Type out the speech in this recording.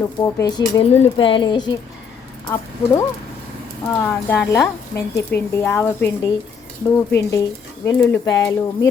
పోపేసి వెల్లుల్లిపాయలు వేసి అప్పుడు దాంట్లో మెంతిపిండి, ఆవపిండి, నువ్వుపిండి, వెల్లుల్లిపాయలు.